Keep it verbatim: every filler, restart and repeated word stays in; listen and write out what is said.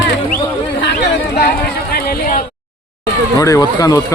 ನೋಡಿ, ಒತ್ಕೊಂಡು ಒತ್ಕೊಂಡು.